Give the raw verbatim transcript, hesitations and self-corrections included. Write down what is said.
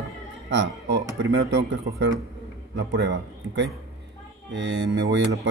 Ah, oh, primero tengo que escoger la prueba, ¿ok? Eh, me voy a la página.